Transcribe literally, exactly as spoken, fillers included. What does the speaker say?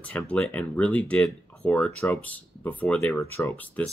Template and really did horror tropes before they were tropes. This